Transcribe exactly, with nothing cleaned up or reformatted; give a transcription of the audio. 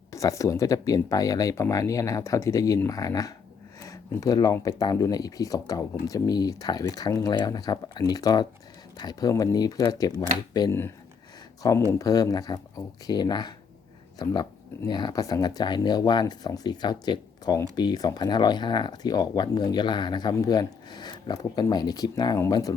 สัดส่วนก็จะเปลี่ยนไปอะไรประมาณนี้นะครับ เท่าที่ได้ยินมานะ เพื่อนๆลองไปตามดูใน อี พี เก่าๆผมจะมีถ่ายไว้ครั้งนึงแล้วนะครับ อันนี้ก็ถ่ายเพิ่มวันนี้เพื่อเก็บไว้เป็น ข้อมูลเพิ่มนะครับ โอเคนะ สำหรับเนี่ยฮะพระสังกัจจายเนื้อว่าน สองสี่เก้าเจ็ด ของปี สองพันห้าร้อยห้า ที่ออกวัดเมืองยะลานะครับเพื่อนๆเราพบกันใหม่ในคลิปหน้าของบ้านสวน